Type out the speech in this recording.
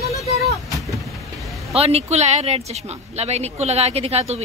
और निक्कू लाया रेड चश्मा, ला भाई निक्कू लगा के दिखा तू भी।